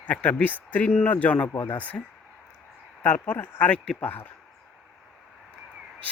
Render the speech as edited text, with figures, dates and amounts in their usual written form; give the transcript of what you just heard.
একটা বিস্তীর্ণ জনপদ আছে, তারপর আরেকটি পাহাড়।